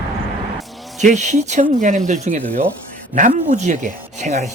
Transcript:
제 시청자님들 중에도요, 남부 지역에 생활하시는